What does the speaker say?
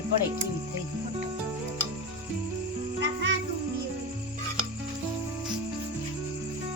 પડે કેવી થઈ ગઈ.